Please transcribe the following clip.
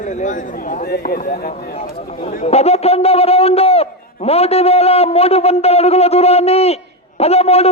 11వ round 3300 అడుగుల దూరాన్ని 13.